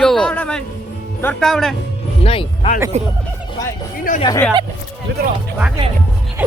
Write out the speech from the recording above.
જોવો. આવડે ભાઈ, તરતા આવડે? નહીં. હાલ તો ભાઈ, ઈનો જાય મિત્રો ભાગે.